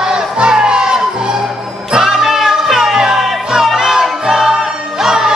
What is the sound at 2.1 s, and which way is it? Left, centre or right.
Music, centre.